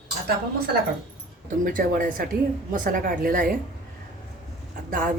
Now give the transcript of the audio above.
आता आपण मसाला काढू. कोथिंबीरच्या वड्यासाठी मसाला काढलेला आहे. 10.